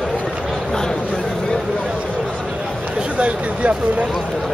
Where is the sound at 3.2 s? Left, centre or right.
Right.